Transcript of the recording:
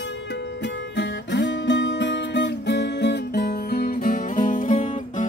(no speech)